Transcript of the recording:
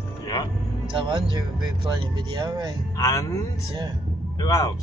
Yeah. Tom Andrew will be playing video, eh? And? Yeah. Who else?